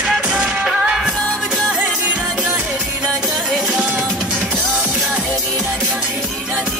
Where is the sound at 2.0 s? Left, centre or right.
Right.